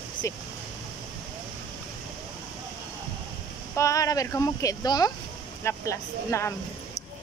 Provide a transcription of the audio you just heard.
Sí. Para ver cómo quedó la plaza.